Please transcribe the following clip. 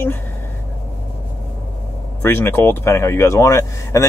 Freezing to cold, depending how you guys want it. And then